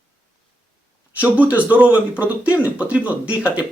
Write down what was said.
Щоб бути здоровим і продуктивним, потрібно дихати.